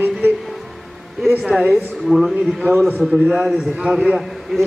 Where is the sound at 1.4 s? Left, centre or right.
Centre.